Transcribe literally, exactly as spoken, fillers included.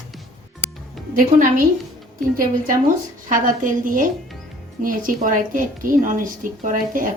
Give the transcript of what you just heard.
দেখুন, আমি তিন টেবিল চামচ সাদা তেল দিয়ে নিয়েছি কড়াইতে, একটি ননস্টিক কড়াইতে।